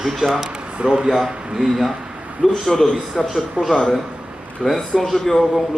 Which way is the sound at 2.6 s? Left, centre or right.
Centre.